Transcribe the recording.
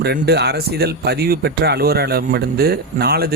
2 அரசிதழ் பதிவு பெற்ற அலுவலரிடமிருந்து நாளது.